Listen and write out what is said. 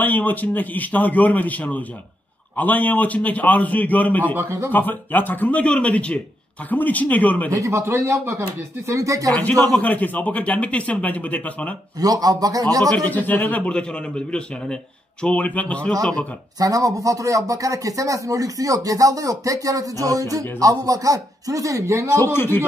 Alanya maçındaki iştahı görmedi Şenol Hoca. Alanya maçındaki arzuyu görmedi. Abubakar'da mı? Ya takımda görmedi ki. Takımın içinde görmedi. Peki faturayı niye Abubakar'a kesti? Senin tek yaratıcı Bence de Abubakar'a kesti. Abubakar gelmek de istemedi bence bu deplasmana. Yok, Abubakar niye faturayı Abubakar geçen sene de buradayken oynamadı biliyorsun yani. Hani çoğu olimpiyat maçında yoktu Abubakar. Sen ama bu faturayı Abubakar'a kesemezsin. O lüksü yok. Gezal'da yok. Tek yaratıcı oyuncu Abubakar. Şunu söyleyeyim. Çok kötüydü.